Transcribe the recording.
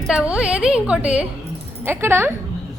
పెట్టావు? ఏది ఇంకోటి ఎక్కడ?